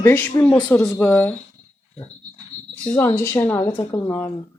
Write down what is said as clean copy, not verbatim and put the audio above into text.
5000 basarız be. Siz anca Şener'le takılın abi.